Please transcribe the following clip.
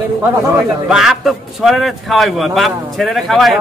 বাপ তো ছেলেরে খাওয়াইবো, বাপ ছেলেরে খাওয়াই।